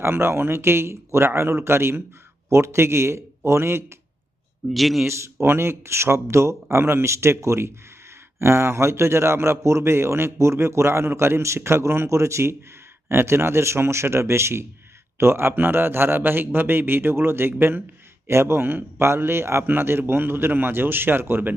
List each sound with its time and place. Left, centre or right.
0.0 s a man's voice: right
4.7 s a man's voice: centre
5.0 s a man's voice: right